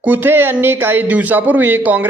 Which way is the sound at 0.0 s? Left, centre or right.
Right.